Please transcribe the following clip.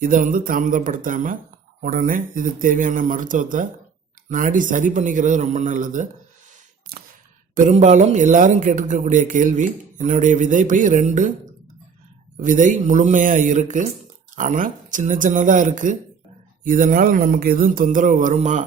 இதை தாமதப்படுத்தாமல் உடனே இதுக்கு தேவையான மருத்துவத்தை நாடி சரி பண்ணிக்கிறது ரொம்ப நல்லது. பெரும்பாலும் எல்லாரும் கேட்டிருக்கக்கூடிய கேள்வி, என்னுடைய விதைப்பை 2 விதை முழுமையாக இருக்குது, ஆனால் சின்ன சின்னதாக இருக்குது, இதனால் நமக்கு எதுவும் தொந்தரவு வருமா?